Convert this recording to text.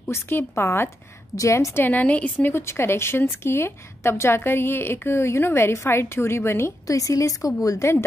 उसके बाद James Dana ने इसमें कुछ करेक्शंस किए, तब जाकर ये एक वेरीफाइड थ्योरी बनी। तो इसीलिए इसको बोलते हैं।